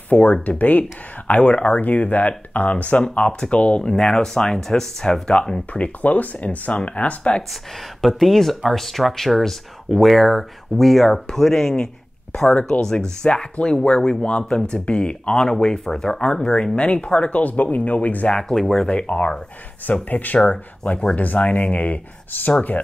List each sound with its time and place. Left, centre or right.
0.1 s speech: left
3.0 s speech: left
3.9 s speech: centre
5.7 s speech: left
8.2 s speech: centre
11.7 s a sound: left
12.5 s speech: left
12.8 s speech: centre
16.7 s speech: left
18.3 s speech: centre
18.9 s speech: left
19.9 s speech: left
20.4 s speech: left